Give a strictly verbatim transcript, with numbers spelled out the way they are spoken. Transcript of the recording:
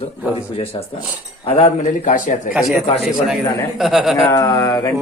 ಗೋಧಿ ಪೂಜೆ ಶಾಸ್ತ್ರ. ಅದಾದ್ಮೇಲೆ ಇಲ್ಲಿ ಕಾಶಿ ಯಾತ್ರೆ. ಕಾಶಿ ಯಾತ್ರೆ. ಕಾಶಿಗೆ ಹೋಗಿದ್ದಾನೆ. ಆ, ಗಂಟೆ.